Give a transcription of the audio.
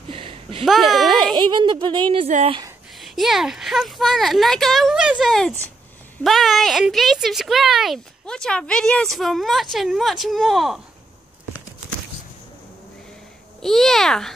Bye. Even the balloon is there. Yeah, have fun at Lego Wizard. Bye, and please subscribe. Watch our videos for much and much more. Yeah.